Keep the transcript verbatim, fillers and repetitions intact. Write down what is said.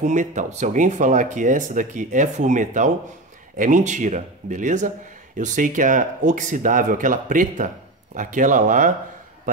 Full metal. Se alguém falar que essa daqui é full metal, é mentira, beleza? Eu sei que a oxidável, aquela preta, aquela lá,